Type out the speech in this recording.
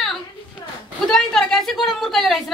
कुदवाई तोरा कैसे गोड़ मुर कइले रहिस।